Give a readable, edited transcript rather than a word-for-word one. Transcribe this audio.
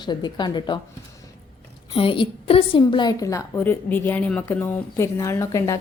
ശ്രദ്ധിക്കാണ്ട് കേട്ടോ. ഇത്ര സിമ്പിളായിട്ടുള്ള ഒരു ബിരിയാണി നമുക്ക് പെരുന്നാളിനൊക്കെ ഉണ്ടാക്കാം.